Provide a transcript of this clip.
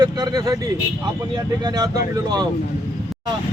करण्यासाठी आपण या ठिकाणी आज जमलेलो आहोत.